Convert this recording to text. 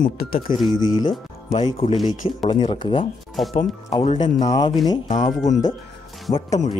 മുട്ടത്തക്ക രീതിയിൽ വായ്ക്കുള്ളിലേക്ക് തുളഞ്ഞിറക്കുക. ഒപ്പം അവളുടെ നാവിനെ നാവുകൊണ്ട് വട്ടമൊഴി.